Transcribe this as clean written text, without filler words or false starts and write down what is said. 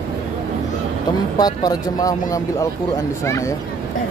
Tempat para jemaah mengambil Al-Quran di sana ya.